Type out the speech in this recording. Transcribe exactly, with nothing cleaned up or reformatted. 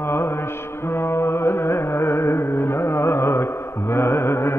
Aşka revnak.